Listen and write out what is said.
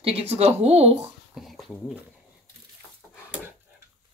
Der geht sogar hoch. Cool.